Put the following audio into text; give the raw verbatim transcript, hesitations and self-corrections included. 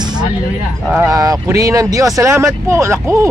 Hallelujah. Ah, purihin ng Diyos. Salamat po. Naku.